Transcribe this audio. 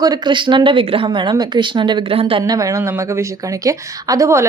ഒരു കൃഷ്ണന്റെ വിഗ്രഹം വേണം. കൃഷ്ണന്റെ വിഗ്രഹം തന്നെ വേണം നമുക്ക് വിഷുക്കണിക്ക്. അതുപോലെ.